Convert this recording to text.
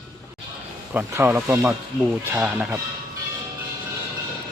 ก่อนเข้าเราก็มาบูชานะครับ